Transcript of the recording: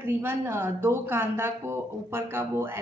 तकरीबन 2 कांदा को ऊपर का वो।